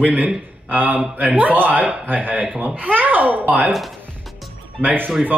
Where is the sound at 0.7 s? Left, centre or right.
Right.